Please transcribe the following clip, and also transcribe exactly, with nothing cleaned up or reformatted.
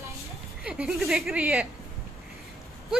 देख रही है।